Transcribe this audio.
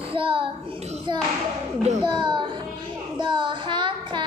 Dohaka.